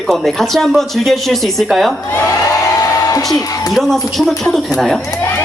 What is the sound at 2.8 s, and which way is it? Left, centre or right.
Music, left.